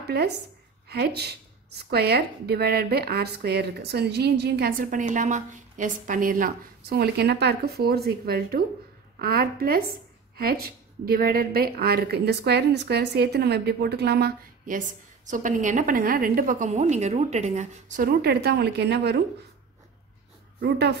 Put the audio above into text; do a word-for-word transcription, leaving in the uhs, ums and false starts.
Plus h square divided by r square இருக்குது. So இந்த ஜியும் ஜியும் cancel பண்ணிடலாமா? எஸ், பண்ணிடலாம். ஸோ உங்களுக்கு என்னப்பா இருக்குது? Four is equal to r plus h divided by r இருக்குது. இந்த ஸ்கொயர் இந்த ஸ்கொயர் சேர்த்து நம்ம எப்படி போட்டுக்கலாமா? எஸ். ஸோ இப்போ நீங்கள் என்ன பண்ணுங்கன்னா, ரெண்டு பக்கமும் நீங்கள் ரூட் எடுங்க. ஸோ ரூட் எடுத்தால் உங்களுக்கு என்ன வரும்? Root of.